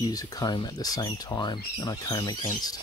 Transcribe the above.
Use a comb at the same time, and I comb against.